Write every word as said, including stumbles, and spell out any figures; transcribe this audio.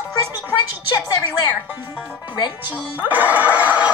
Crispy, crunchy chips everywhere. Crunchy.